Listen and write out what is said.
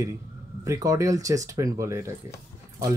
প্রিকর্ডিয়াল chest pain বলে এটাকে।